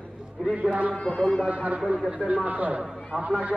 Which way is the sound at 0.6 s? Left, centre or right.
Right.